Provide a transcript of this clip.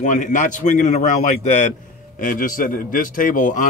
One, not swinging it around like that, and just said this table.